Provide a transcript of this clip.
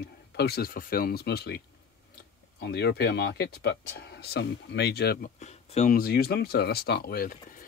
Posters for films, mostly on the European market, but some major films use them. So let's start with